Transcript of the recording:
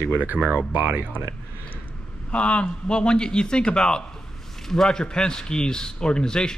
With a Camaro body on it? Well, when you think about Roger Penske's organization.